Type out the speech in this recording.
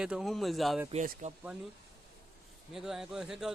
તો શું મજા આવે પેશ કાપવાની. મેં તો અહીંયા કોઈ સગાવ.